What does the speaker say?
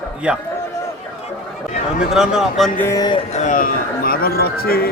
या. तर मित्रांनो, आपण जे मार्बल रॉकची.